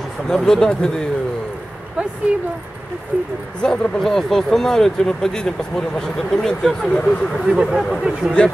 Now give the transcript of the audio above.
Наблюдатели. Спасибо. Спасибо. Завтра, пожалуйста, устанавливайте, мы подъедем, посмотрим ваши документы. И всё. Спасибо. Я